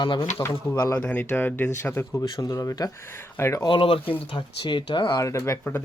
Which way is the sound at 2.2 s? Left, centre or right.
Left.